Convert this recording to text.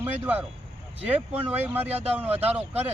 ઉમેદવારો જે પણ વય મર્યાદાનો વધારો કરે.